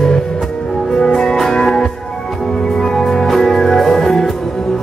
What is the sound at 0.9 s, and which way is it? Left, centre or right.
Music, centre.